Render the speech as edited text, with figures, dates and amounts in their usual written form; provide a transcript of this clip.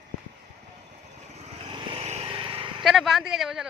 চলো বাঁ দিকে যাবো, চলো।